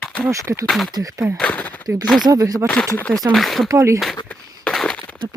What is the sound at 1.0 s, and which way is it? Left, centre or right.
Speech, right.